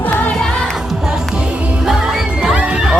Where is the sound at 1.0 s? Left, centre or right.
Centre.